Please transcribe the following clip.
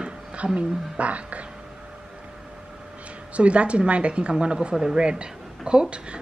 Coming back. So with that in mind, I think I'm gonna go for the red coat.